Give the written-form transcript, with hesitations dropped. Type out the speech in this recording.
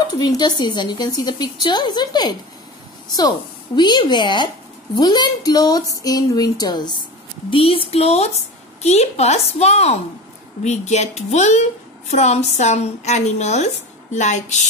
Winter season. You can see the picture, isn't it? So, we wear woolen clothes in winters. These clothes keep us warm. We get wool from some animals like